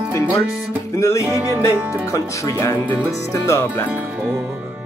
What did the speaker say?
Nothing worse than to leave your native country and enlist in the Black Horse.